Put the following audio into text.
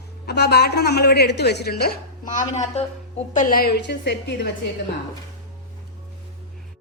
അപ്പോൾ ആ ബാറ്റർ നമ്മളിവിടെ എടുത്തു വെച്ചിട്ടുണ്ട്. മാവിനകത്ത് ഉപ്പെല്ലാം ഒഴിച്ച് സെറ്റ് ചെയ്ത് വെച്ചേക്കുന്നതാണ്.